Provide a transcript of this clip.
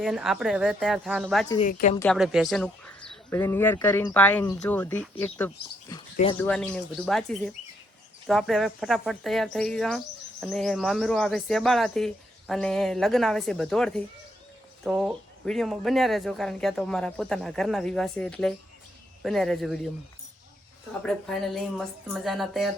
આપણે હવે તૈયાર થવાનું બાકી છે, કેમ કે આપણે ભેંસનું બધું નિયર કરીને પાઈને જો એક તો ભેં દુવાની ને એવું બધું બાકી છે. તો આપણે હવે ફટાફટ તૈયાર થઈ ગયા અને મામેરો આવે સેબાળાથી અને લગ્ન આવે છે ભદોડથી. તો વિડીયોમાં બન્યા રહેજો, કારણ કે આ તો મારા પોતાના ઘરના વિવાહ છે, એટલે બન્યા રહેજો વિડીયોમાં. તો આપણે ફાઇનલી મસ્ત મજાના તૈયાર.